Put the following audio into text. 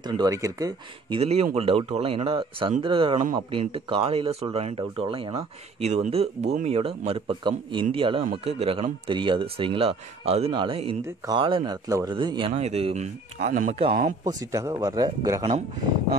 2 வரைக்கும் இருக்குது. இதுலேயும் உங்களுக்கு டவுட் வரலாம், என்னடா சந்திர கிரகணம் அப்படின்ட்டு காலையில் சொல்கிறாங்கன்னு டவுட் வரலாம். ஏன்னா இது வந்து பூமியோட மறுபக்கம், இந்தியாவில் நமக்கு கிரகணம் தெரியாது, சரிங்களா? அதனால இந்த காலை நேரத்தில் வருது. ஏன்னா இது நமக்கு ஆப்போசிட்டாக வர்ற கிரகணம்.